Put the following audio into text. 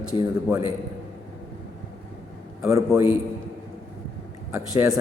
ചെയ്യുന്നത് പോലെ അവർ പോയി അക്ഷയ.